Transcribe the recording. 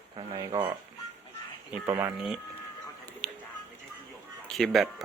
ข้างในก็ มีประมาณนี้ คีย์แบต